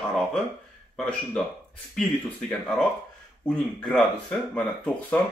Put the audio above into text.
Arog'i mana shundoq spiritus degan aroq, uning gradusi mana 90.